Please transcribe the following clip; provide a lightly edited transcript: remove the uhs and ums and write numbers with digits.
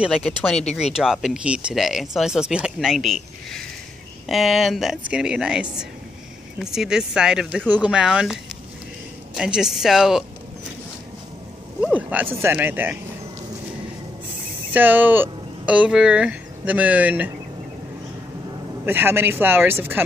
Like a 20-degree drop in heat today. It's only supposed to be like 90. And that's gonna be nice. You see this side of the Hugel Mound, and just so, ooh, lots of sun right there. So over the moon with how many flowers have come.